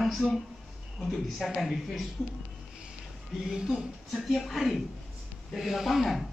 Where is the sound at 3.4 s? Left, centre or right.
Centre.